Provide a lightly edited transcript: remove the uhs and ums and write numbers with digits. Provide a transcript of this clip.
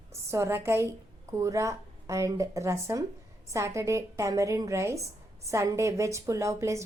సొరకాయ కూర and rasam, Saturday tamarind rice, Sunday veg pulao plus.